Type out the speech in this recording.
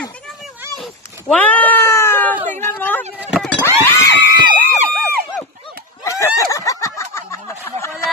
Tingnan mo yung ice. Wow! Tingnan mo.